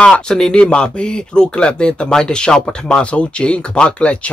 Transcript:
စနေနေ့မှာပဲသူတို့ကလပ်သင်းသမိုင်းတစ်လျှောက်ပထမဆုံးကြိမ်ကမ္ဘာကလပ်ချ